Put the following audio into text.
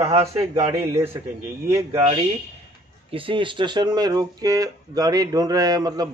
कहाँ से गाड़ी ले सकेंगे। ये गाड़ी किसी स्टेशन में रोक के गाड़ी ढूंढ रहे हैं, मतलब।